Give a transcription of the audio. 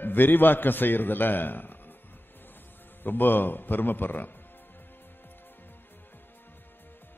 விரிவாக்கம் செய்யறதுல ரொம்ப பெருமைப்படுறேன்.